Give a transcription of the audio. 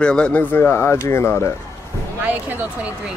Let niggas in your IG and all that. Maya Kenzo 23.